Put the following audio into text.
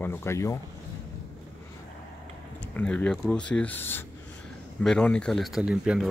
Cuando cayó en el Vía Crucis, Verónica le está limpiando.